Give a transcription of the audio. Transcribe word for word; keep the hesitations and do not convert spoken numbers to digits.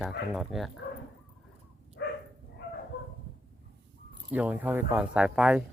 จากถนนเนี่ย โยนเข้าไปก่อนสายไฟ